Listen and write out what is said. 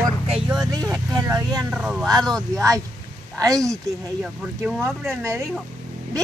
Porque yo dije que lo habían robado de ahí. Ay, dije yo, porque un hombre me dijo,